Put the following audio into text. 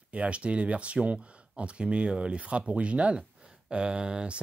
Et acheter les versions, entre guillemets, les frappes originales.